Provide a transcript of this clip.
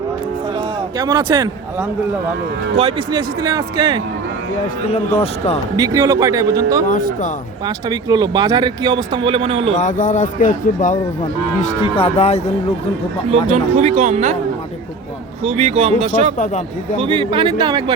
কেমন আছেন? আলহামদুলিল্লাহ ভালো। কয় পিস নিয়ে এসেছিলেন আজকে? নিয়ে আসছিলাম 10টা। বিক্রি হলো কয়টায় পর্যন্ত? 5টা। 5টা বিক্রি হলো। বাজারের কি অবস্থা বলে মনে হলো? বাজার আজকে হচ্ছে বৃষ্টি কাদা, এই জন্য লোকজন খুব লোকজন খুবই কম না? মাঠে খুব কম। খুবই কম দর্শক, খুব সস্তা দাম, ফ্রিজিয়ান খুবই পানির দাম একবার।